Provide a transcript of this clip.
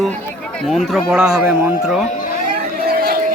মন্ত্র পড়া হবে, মন্ত্র।